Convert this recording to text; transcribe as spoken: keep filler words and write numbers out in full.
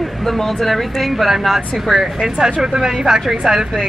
The molds and everything, but I'm not super in touch with the manufacturing side of things.